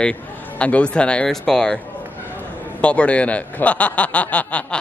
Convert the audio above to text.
And goes to an Irish bar. But we're doing it.